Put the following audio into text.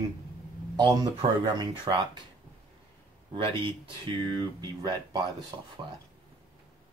On the programming track, ready to be read by the software.